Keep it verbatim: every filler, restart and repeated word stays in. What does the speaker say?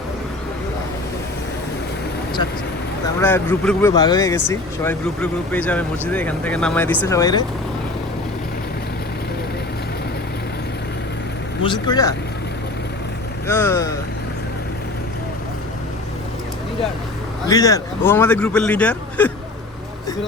আচ্ছা, আমরা গ্রুপে গ্রুপে ভাগ হয়ে গেছি, সবাই গ্রুপে গ্রুপে যাবে মসজিদে। এখান থেকে নামায় দিচ্ছে সবাই রে। মসজিদ কইরা লিডার, ও আমাদের গ্রুপের লিডার।